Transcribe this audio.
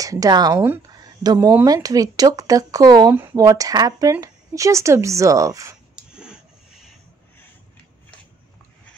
Down. The moment we took the comb, what happened? Just observe.